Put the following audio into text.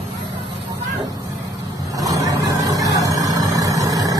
(no speech)